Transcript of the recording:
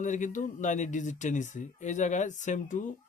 কিন্তু 9-এর ডিজিটটা নিছে। এই জায়গায় সেম টু।